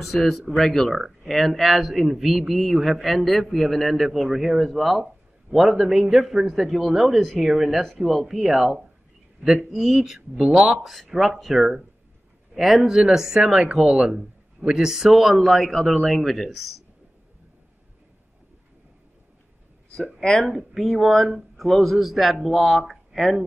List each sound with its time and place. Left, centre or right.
0.0 s a man's voice: centre
10.8 s a man's voice: centre
20.2 s speech: centre
20.5 s a man's voice: centre
21.3 s speech: centre
21.6 s a man's voice: centre